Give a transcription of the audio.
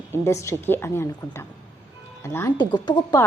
ఇండస్ట్రీకి అని అనుకుంటాము. అలాంటి గొప్ప గొప్ప.